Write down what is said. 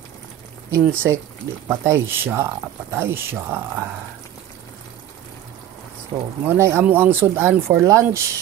Insect, patay siya, patay siya. So, mo na amo ang sudan for lunch.